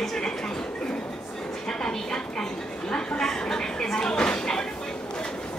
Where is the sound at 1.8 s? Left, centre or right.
Centre.